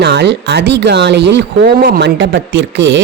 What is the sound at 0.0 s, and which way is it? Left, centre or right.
Speech, right.